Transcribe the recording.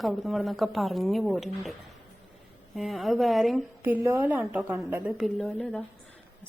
അവിടുന്ന് ഇവിടെ നിന്നൊക്കെ പറഞ്ഞു പോരുന്നുണ്ട്. അത് വേറെയും പില്ലോലാണ് കേട്ടോ കണ്ടത്. പില്ലോല ഇതാ.